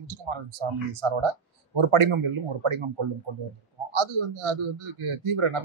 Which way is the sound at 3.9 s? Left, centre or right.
Right.